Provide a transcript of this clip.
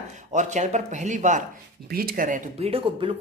और चैनल पर पहली बार विजिट कर रहे हैं तो वीडियो को बिल्कुल।